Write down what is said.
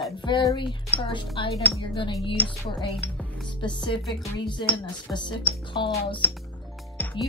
That very first item you're going to use for a specific reason, a specific cause. You